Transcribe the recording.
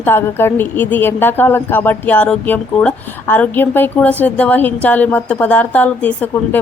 తాగకండి. ఇది ఎండాకాలం కాబట్టి ఆరోగ్యంపై కూడా శ్రద్ధ వహించాలి. మత్తు పదార్థాలు తీసుకుంటే.